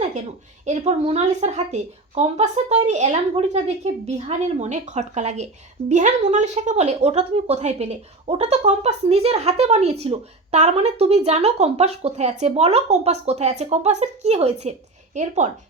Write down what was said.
না কেন? এরপর মোনালিসার হাতে কম্পাসের তৈরি অ্যালার্ম ঘড়িটা দেখে বিহানের মনে খটকা লাগে। বিহান মোনালিসাকে বলে, ওটা তুমি কোথায় পেলে? ওটা তো কম্পাস নিজের হাতে বানিয়েছিল, তার মানে তুমি জানো কম্পাস কোথায় আছে, বলো কম্পাস কোথায় আছে, কম্পাসের কি হয়েছে? এরপর